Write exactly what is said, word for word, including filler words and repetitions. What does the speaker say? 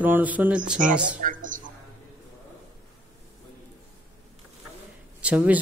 ત્રણસો ને છ્યાસી. છવ્વીસ.